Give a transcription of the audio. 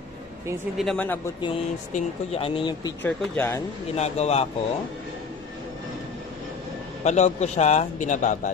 Since hindi naman abot yung steam ko dyan, I mean yung pitcher ko dyan, ginagawa ko, paloob ko siya binababad.